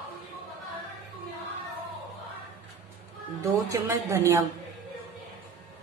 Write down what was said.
2 चम्मच धनिया।